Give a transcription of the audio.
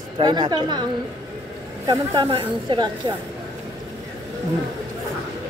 Try natin. Tamang-tama ang sriracha.